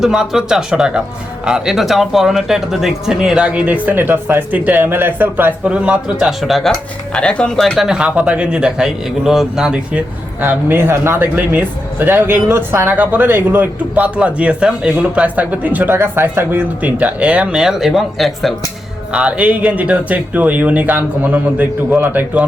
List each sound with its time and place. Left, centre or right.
0.0 s a man's voice: centre
3.8 s speech: right
5.6 s a man's voice: centre
7.1 s speech: centre
7.8 s a man's voice: centre
10.4 s speech: right
16.6 s a man's voice: right; by 18.5 s centre
19.1 s speech: centre